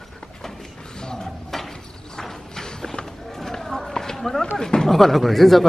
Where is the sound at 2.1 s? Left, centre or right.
Centre.